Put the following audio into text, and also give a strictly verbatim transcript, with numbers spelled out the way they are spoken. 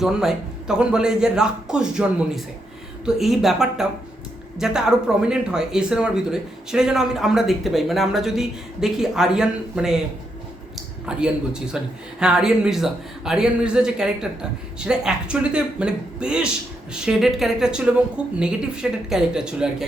জন্মায় তখন বলে যে রাক্ষস জন্ম নিছে। তো এই ব্যাপারটা যাতে আরও প্রমিনেন্ট হয় এই সিনেমার ভিতরে, সেটা যেন আমি আমরা দেখতে পাই। মানে আমরা যদি দেখি আরিয়ান, মানে আরিয়ান বলছি সরি, হ্যাঁ আরিয়ান মির্জা, আরিয়ান মির্জা যে ক্যারেক্টারটা সেটা অ্যাকচুয়ালিতে মানে বেশ শেডেড ক্যারেক্টার ছিল এবং খুব negative shaded character ছিল আর কি।